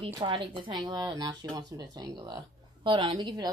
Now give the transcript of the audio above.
Product detangler. Now she wants some detangler. Hold on, let me give you the